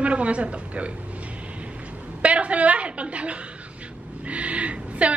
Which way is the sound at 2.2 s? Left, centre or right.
Right.